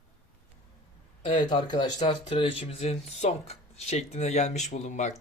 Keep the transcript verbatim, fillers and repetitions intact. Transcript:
Evet arkadaşlar, trileçemizin son şekline gelmiş bulunmakta.